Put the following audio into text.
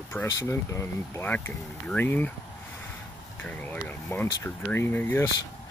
Precedent on black and green. Kind of like a monster green, I guess.